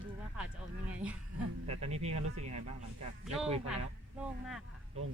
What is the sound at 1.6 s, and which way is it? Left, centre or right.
Speech, centre.